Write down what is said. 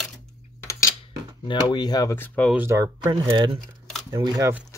Now we have exposed our print head, and we have